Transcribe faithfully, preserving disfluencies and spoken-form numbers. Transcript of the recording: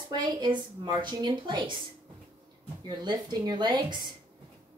Way is marching in place. You're lifting your legs.